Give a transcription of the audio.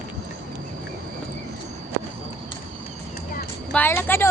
Bahala ka.